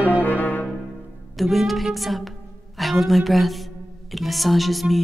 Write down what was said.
The wind picks up. I hold my breath. It massages me.